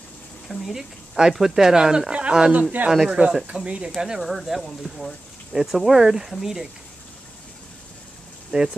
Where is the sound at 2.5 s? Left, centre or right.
Right.